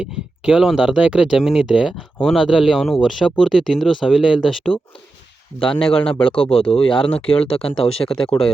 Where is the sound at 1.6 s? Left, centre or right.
Right.